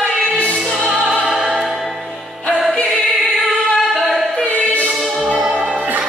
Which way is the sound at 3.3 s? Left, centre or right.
Centre.